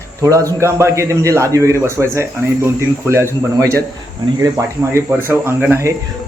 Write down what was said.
थोडं अजून काम बाकी आहे, ते म्हणजे लादी वगैरे बसवायचं आहे आणि 2-3 खोल्या अजून बनवायच्या आहेत. आणि इकडे पाठीमागे परसव अंगण आहे.